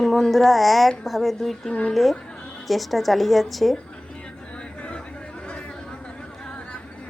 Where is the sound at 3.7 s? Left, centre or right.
Left.